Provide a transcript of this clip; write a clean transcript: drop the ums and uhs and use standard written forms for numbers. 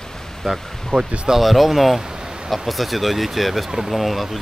Tak choďte stále rovno a v podstate dojdete bez problémov na tú.